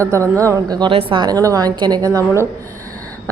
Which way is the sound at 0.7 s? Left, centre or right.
Right.